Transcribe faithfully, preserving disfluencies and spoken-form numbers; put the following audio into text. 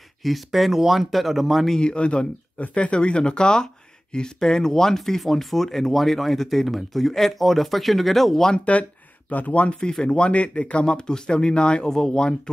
He spent one third of the money he earns on accessories on the car. He spent one fifth on food and one eighth on entertainment. So you add all the fraction together, one third plus one fifth and one eighth, they come up to seventy-nine over one.